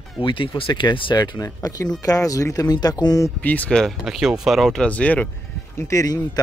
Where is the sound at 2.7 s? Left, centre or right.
Left.